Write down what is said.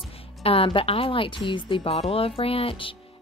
But I like to use the bottle of ranch.